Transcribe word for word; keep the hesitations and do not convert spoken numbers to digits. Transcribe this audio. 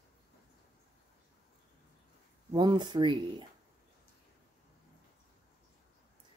One three.